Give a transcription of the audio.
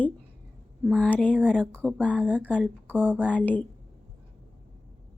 మారే వరకు బాగా కలుపుకోవాలి.